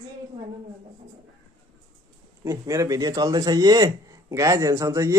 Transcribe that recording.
नि मेरो भिडियो चल्दैछ। ये गाइज हेर्न सक्छ।